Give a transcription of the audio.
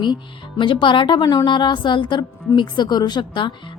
म्हणजे पराठा बनवणारा असाल तर मिक्स करू शकता.